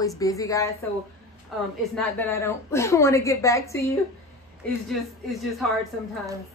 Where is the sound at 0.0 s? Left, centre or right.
Centre.